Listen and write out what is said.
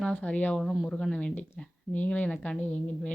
நான் சரியாகணும் முருகனை வேண்டிக்கிறேன். நீங்களும் எனக்காண்டி.